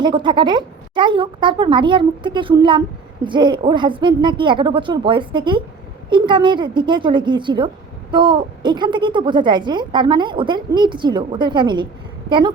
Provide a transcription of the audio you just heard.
কোথাকারের। যাই হোক, তারপর মারিয়ার মুখ থেকে শুনলাম যে ওর হাজব্যান্ড নাকি 11 বছর বয়স থেকেই ইনকামের দিকে চলে গিয়েছিল। তো এখান থেকেই তো বোঝা যায় যে তার মানে ওদের নিড ছিল ওদের ফ্যামিলি। কেন?